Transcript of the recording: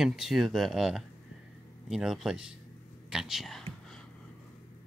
Him to the, you know, the place. Gotcha.